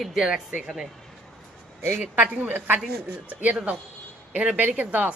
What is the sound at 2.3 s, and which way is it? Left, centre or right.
A woman's voice, right.